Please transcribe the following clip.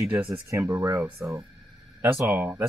She just is Kim Burrell. So that's all.